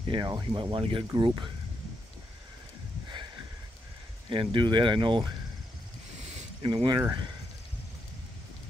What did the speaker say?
You know, you might want to get a group and do that. I know in the winter,